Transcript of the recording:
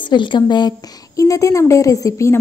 Welcome back. ഇന്നത്തെ നമ്മുടെ recipe